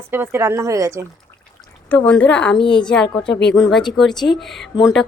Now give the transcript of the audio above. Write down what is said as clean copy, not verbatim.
আস্তে আস্তে রান্না হয়ে গেছে। তো বন্ধুরা, আমি এই যে আর কটা বেগুন ভাজি করছি, মনটা।